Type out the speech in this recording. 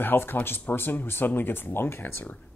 The health-conscious person who suddenly gets lung cancer.